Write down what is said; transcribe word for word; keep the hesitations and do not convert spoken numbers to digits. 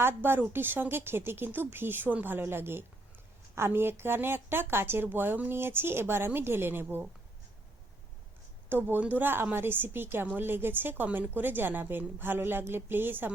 ভাত বা রুটির সঙ্গে খেতে কিন্তু ভীষণ ভালো লাগে। আমি এখানে একটা কাচের বয়ম নিয়েছি, এবার আমি ঢেলে নেব। তো বন্ধুরা, আমার রেসিপি কেমন লেগেছে কমেন্ট করে জানাবেন। ভালো লাগলে প্লিজ।